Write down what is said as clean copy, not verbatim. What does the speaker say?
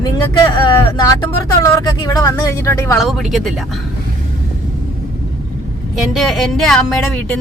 നിങ്ങൾക്ക് നാട്ടിൻപുറത്തുള്ളവർക്കൊക്കെ ഇവിടെ വന്നു കഴിഞ്ഞിട്ടുണ്ടെങ്കിൽ ഈ വളവ് പിടിക്കത്തില്ല. എന്റെ അമ്മയുടെ വീട്ടിൽ.